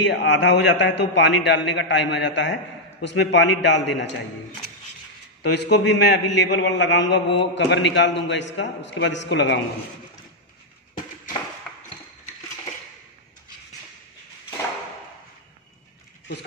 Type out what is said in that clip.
आधा हो जाता है तो पानी डालने का टाइम आ जाता है, उसमें पानी डाल देना चाहिए। तो इसको भी मैं अभी लेबल वाला लगाऊंगा, वो कवर निकाल दूंगा इसका, उसके बाद इसको लगाऊंगा। उसके